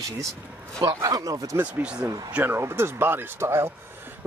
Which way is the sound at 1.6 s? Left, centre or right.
Centre.